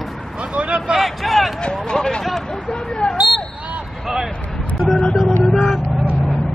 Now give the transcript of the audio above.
Hadi oynatma. Ömer adam ol Ömer.